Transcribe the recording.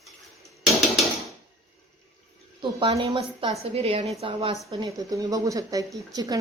तुपाने मस्त असं बिर्याणीचा वास पण येतो. तुम्ही बघू शकता की चिकन.